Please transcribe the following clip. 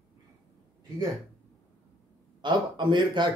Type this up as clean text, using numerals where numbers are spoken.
ठीक है। अब अमेरिका।